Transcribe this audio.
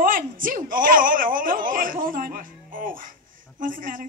1, 2, go. No, hold it, hold it, hold it, hold it. Okay, hold on. Oh. What's the matter?